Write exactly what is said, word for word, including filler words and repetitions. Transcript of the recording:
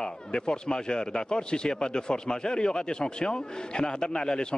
Des forces majeures, d'accord. Si il n'y a pas de force majeure, il y aura des sanctions. حنا هضرنا على les.